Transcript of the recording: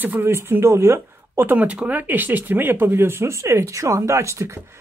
0 ve üstünde oluyor. Otomatik olarak eşleştirme yapabiliyorsunuz. Evet, şu anda açtık.